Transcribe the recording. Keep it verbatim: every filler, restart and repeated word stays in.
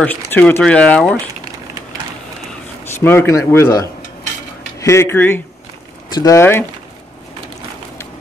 First two or three hours. Smoking it with a hickory today.